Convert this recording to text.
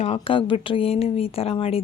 Shock ಆಗಿಬಿಟ್ರು, ಏನು ಈ ಥರ ಮಾಡಿದ್ದು.